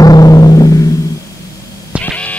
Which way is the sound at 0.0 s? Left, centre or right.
Left.